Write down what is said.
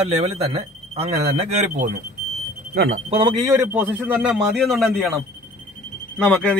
ലെവലിൽ തന്നെ അങ്ങനെ തന്നെ കയറി പോകുന്നു. കണ്ടോ? അപ്പൊ നമുക്ക് ഈ ഒരു പൊസിഷൻ തന്നെ മതിയെന്നുണ്ടെങ്കിൽ എന്ത് ചെയ്യണം? നമുക്ക്